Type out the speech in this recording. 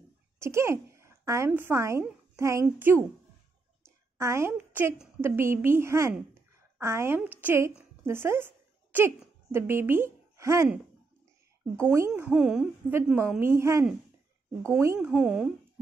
ठीक है, I am fine, thank you. I am Chick the baby hen. I am Chick, this is Chick the baby hen. Going home with mummy hen. Going home.